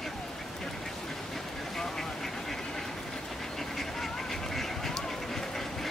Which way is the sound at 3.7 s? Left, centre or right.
Centre.